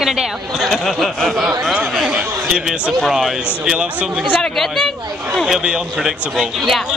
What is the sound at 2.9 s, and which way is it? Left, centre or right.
Speech, centre.